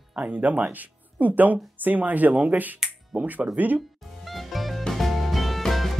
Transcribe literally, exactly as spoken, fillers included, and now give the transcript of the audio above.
ainda mais. Então, sem mais delongas, vamos para o vídeo?